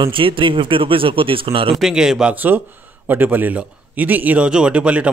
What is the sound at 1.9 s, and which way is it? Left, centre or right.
Speech, centre.